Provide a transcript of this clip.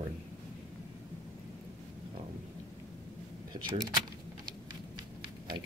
Picture.